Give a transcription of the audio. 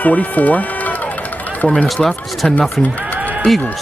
44. 4 minutes left. It's 10-0 Eagles.